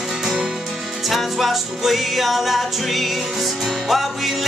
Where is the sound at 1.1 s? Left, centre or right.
Centre.